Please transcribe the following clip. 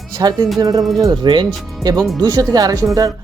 3.5 kilometre পর্যন্ত range এবং 200 থেকে 250 মিটার।